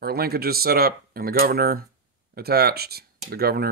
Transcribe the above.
Our linkages set up and the governor attached. The governor